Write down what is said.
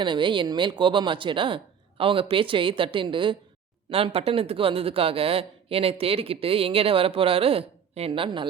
எனவே என் மேல் கோபமாச்சேடா. அவங்க பேச்சை தட்டிண்டு நான் பட்டணத்துக்கு வந்ததுக்காக என்னை தேடிக்கிட்டு எங்கேடா வரப்போறாரு என்றான்.